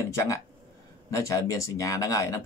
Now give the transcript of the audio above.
អញ្ចឹងណា ច្រើនមានសញ្ញាហ្នឹងហើយហ្នឹង។